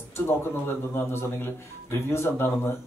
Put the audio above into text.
First നോക്കുന്നത് എന്തെന്നു വെച്ചിട്ടുണ്ടെങ്കിൽ റിവ്യൂസ് എന്താണെന്ന്.